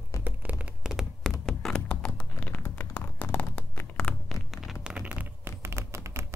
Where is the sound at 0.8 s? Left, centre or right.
Centre.